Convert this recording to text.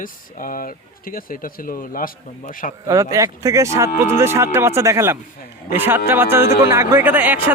আর ঠিক আছে, এটা ছিল লাস্ট নাম্বার 7টা। অর্থাৎ 1 থেকে 7 পর্যন্ত 7টা বাচ্চা দেখালাম। এই 7টা বাচ্চা যদি কোনো আগ্রহী কাছে একসাথে।